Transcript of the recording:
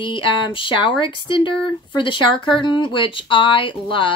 The shower extender for the shower curtain, which I love.